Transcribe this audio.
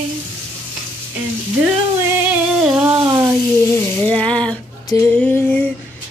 And do it all you have to.